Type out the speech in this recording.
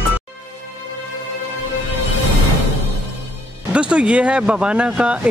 दोस्तों ये है बवाना का।